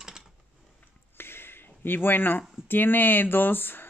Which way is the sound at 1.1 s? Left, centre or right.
Left.